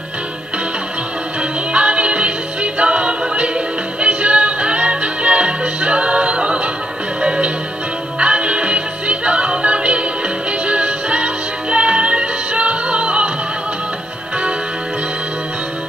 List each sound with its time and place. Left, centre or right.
1.7 s music: right